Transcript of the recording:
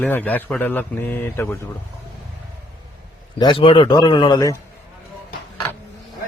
ಕ್ಲೀನಾಗಿ dash board ಎಲ್ಲ ನೀಟಾಗಿ ಉಜ್ಜಿಬಿಡು. ಡ್ಯಾಶ್ ಬೋರ್ಡು, ಡೋರ್ಗಳು ನೋಡಲ್ಲಿ.